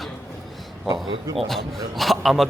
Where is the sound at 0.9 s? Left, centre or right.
Right.